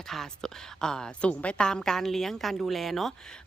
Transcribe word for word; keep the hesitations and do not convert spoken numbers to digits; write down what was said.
คา สูงไปตามการเลี้ยงการดูแลเนาะ